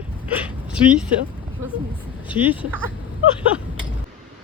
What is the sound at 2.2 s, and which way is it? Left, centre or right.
Speech, centre.